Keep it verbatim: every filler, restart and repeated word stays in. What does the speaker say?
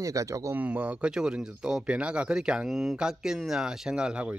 그러니까 조금 뭐 그쪽으로 이제 또 변화가 그렇게 안 갔겠냐 생각을 하고.